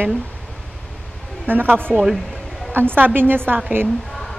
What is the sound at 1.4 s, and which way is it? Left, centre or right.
A woman's voice, right.